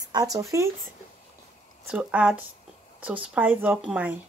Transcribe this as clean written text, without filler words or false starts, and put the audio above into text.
Out of it to add to spice up my